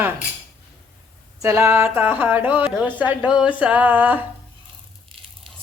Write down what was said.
चला आता हा डोसा डोसा.